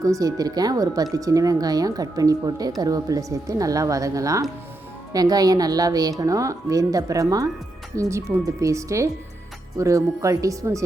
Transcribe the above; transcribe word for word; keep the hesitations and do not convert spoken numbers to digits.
சேர்த்துருக்கேன். ஒரு பத்து சின்ன வெங்காயம் கட் பண்ணி போட்டு கருவேப்பிலை சேர்த்து நல்லா வதங்கலாம். வெங்காயம் நல்லா வேகணும். வெந்தப்புறமா இஞ்சி பூண்டு பேஸ்ட்டு ஒரு முக்கால் டீஸ்பூன்.